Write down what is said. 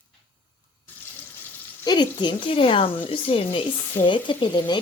Erittiğim tereyağımın üzerine ise tepeleme.